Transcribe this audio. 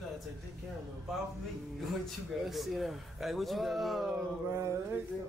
Gotta take that camera up off me. What you got? Let's see them. Hey, what you got going on, bro?